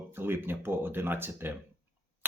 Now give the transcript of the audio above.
Липня по 11.